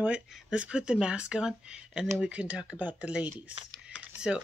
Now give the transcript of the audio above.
What? Let's put the mask on and then we can talk about the ladies. So